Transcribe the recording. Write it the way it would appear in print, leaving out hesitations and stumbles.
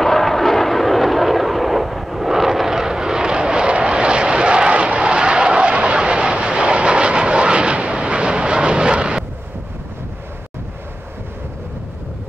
(no speech)